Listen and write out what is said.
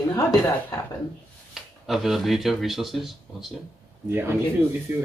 How did that happen? Availability of resources, also. Yeah, and if you